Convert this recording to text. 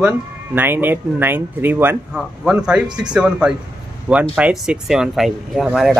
1 98931। हाँ, 15675। 15675। ये हमारे।